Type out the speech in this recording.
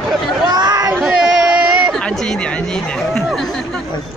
我爱你。安静一点，安静一点。